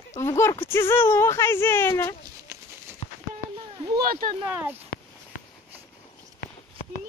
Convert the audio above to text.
В горку тяжело хозяина. Вот она.